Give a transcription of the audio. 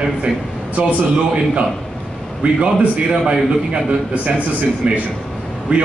Everything. It's also low income. We got this data by looking at the census information. We